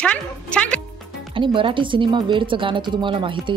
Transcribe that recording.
छान छान. आणि मराठी सिनेमा वेडचं गाणं तर तुम्हाला माहीतही.